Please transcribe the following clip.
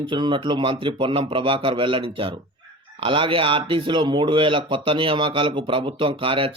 మంత్రి పొన్నం ప్రభాకర్ వెల్లడించారు. అలాగే ఆర్టీసీలో 3000 కొత్త నియామకాలకు ప్రభుత్వం కార్యాచరణ.